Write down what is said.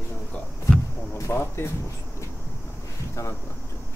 なんかこのバーテープもちょっとなんか汚くなっちゃって。